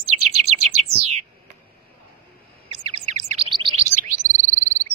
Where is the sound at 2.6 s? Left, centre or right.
Right.